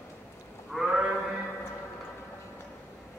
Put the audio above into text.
Ready.